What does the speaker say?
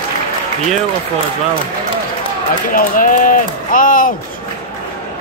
Beautiful as well. I get all in. Out!